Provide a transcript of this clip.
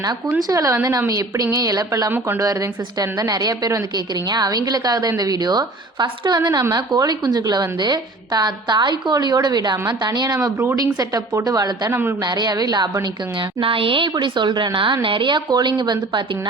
குஞ்சுகளை வந்து நம்ம எப்படிங்க இழப்பில்லாமல் கொண்டு வரதுங்க சிஸ்டர் தான் நிறைய பேர் வந்து கேட்குறீங்க. அவங்களுக்காக தான் இந்த வீடியோ. ஃபஸ்ட்டு வந்து நம்ம கோழி குஞ்சுகளை வந்து தாய் கோழியோடு விடாமல் தனியாக நம்ம ப்ரூடிங் செட்டப் போட்டு வளர்த்தா நம்மளுக்கு நிறையாவே லாபம் நிற்குங்க. நான் ஏன் இப்படி சொல்கிறேன்னா, நிறையா கோழிங்க வந்து பார்த்தீங்கன்னா